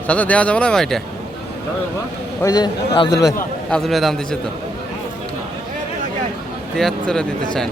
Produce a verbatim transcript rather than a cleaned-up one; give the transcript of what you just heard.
চাচা, দেওয়া যাবে না ভাইটা? ওই যে আব্দুল ভাই, আব্দুল ভাই দাম দিচ্ছে তো তিয়াত্তরে দিতে চান।